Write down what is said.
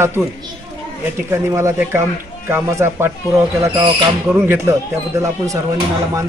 हातून या ठिकाणी मला त्या कामाचा पाठपुरावा केला, काम करून घेतलं, त्याबद्दल आपण सर्वांनी मला मान.